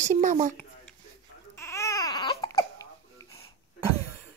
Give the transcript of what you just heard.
See Mama.